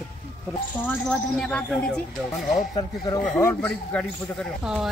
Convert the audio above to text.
बहुत बहुत धन्यवाद पंडित जी। और तरक्की करो और बड़ी गाड़ी पूजा करो। और।